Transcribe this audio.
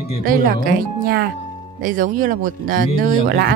Đây là cái nhà, đây giống như là một nơi gọi là.